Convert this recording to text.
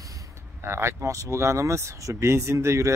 Aytmoqchi bo'lganimiz, shu benzinda.